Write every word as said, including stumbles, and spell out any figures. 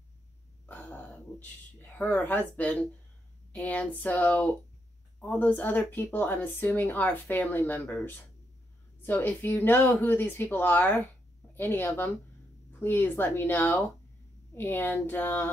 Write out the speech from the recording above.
uh, which her husband. And so all those other people, I'm assuming, are family members. So if you know who these people are, any of them, please let me know. And, uh,